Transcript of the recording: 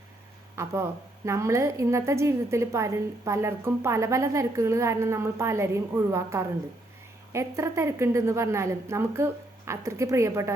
അപ്പോൾ നമ്മൾ ഇന്നത്തെ ജീവിതത്തിൽ പലർക്കും പല പല തിരക്കുകൾ കാരണം നമ്മൾ പലരെയും ഒഴിവാക്കാറുണ്ട്. എത്ര തിരക്കുണ്ടെന്ന് പറഞ്ഞാലും നമുക്ക് അത്രയ്ക്ക് പ്രിയപ്പെട്ട.